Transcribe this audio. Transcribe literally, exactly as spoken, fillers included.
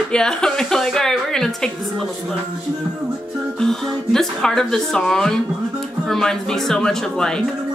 Yeah, I'm like, all right, we're gonna take this a little slow. This part of the song reminds me so much of like